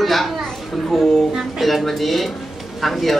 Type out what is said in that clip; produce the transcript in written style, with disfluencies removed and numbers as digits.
ละคุณครูเตือนวันนี้ครั้งเดียว